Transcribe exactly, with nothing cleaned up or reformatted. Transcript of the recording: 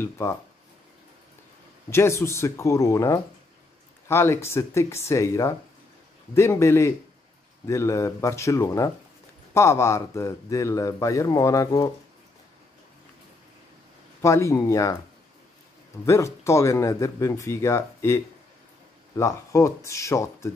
Silva, Jesus Corona, Alex Teixeira, Dembélé del Barcellona, Pavard del Bayern Monaco, Palhinha, Vertonghen del Benfica e la Hot Shot.